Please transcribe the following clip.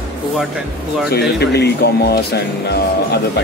Who are So typically e-commerce and other.